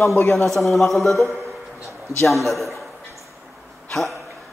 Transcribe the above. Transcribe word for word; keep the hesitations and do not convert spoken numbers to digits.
Bo'lgan narsani nima qil dedi? Jamla dedi. Ha.